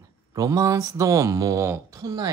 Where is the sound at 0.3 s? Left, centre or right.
Centre.